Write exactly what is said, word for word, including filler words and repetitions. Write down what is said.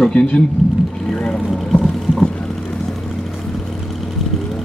Engine. You're out on my list.